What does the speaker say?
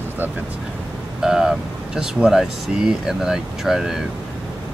And stuff. It's just what I see, and then I try to.